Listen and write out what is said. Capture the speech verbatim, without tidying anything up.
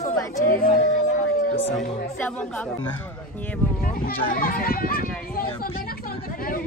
Siyabonga. Siyabonga. Yebo. Njani? Ngiyaphila.